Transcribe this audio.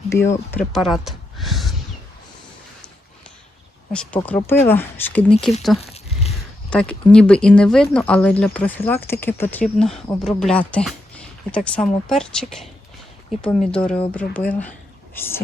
Біопрепарат. Ось покропила. Шкідників то так ніби і не видно, але для профілактики потрібно обробляти. І так само перчик і помідори обробила всі.